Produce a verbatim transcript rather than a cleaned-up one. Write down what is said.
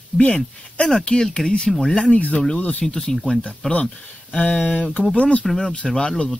Bien, helo aquí el queridísimo Lanix W doscientos cincuenta, perdón. Eh, como podemos primero observar, los botones